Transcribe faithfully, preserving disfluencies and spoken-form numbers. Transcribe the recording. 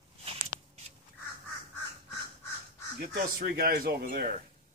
Get those three guys over there.